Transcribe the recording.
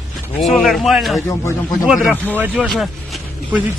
Все нормально. Пойдем, пойдем, пойдем. Бодро, молодежно, позитивно.